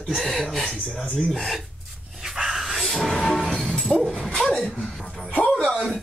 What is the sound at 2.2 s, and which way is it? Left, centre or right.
Dog, centre.